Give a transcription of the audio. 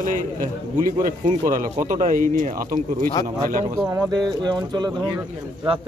গুলি করে খুন করালো, কতটা এই নিয়ে আতঙ্ক রয়েছে? আতঙ্ক আমাদের এই অঞ্চলে ধরুন রাতে।